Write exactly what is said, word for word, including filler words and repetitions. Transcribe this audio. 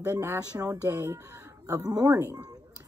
The National Day of Mourning.